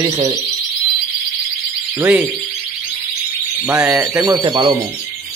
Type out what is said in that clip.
Dije, Luis, tengo este palomo.